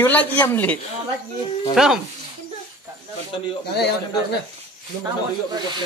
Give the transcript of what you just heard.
You like yam li? Tom.